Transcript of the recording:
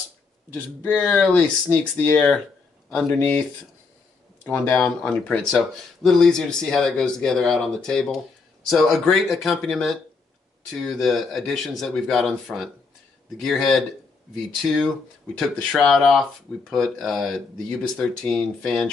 Just barely sneaks the air underneath, going down on your print. So a little easier to see how that goes together out on the table. So a great accompaniment to the additions that we've got on front. The Gearhead V2, we took the shroud off, we put the Ubis 13 fan